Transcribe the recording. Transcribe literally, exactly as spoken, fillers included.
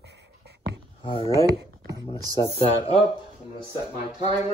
All right, I'm gonna set that up. I'm gonna set my timer.